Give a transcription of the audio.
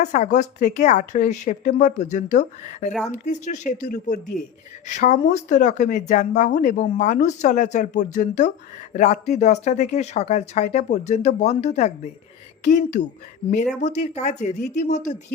August থেকে 18ই September পর্যন্ত রামকৃষ্ণ সেতুর উপর দিয়ে সমস্ত রকমের যানবাহন এবং মানুষ চলাচল পর্যন্ত রাত্রি 10টা থেকে সকাল 6টা পর্যন্ত বন্ধ থাকবে। কিন্তু মেরামতির কাজ রীতিমতো।